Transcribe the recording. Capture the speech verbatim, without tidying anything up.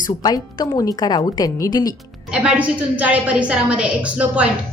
उपायुक्त मोनिका राऊत यांनी दिली. M I D C Chunchale परिसरामध्ये एक्सलो पॉईंट.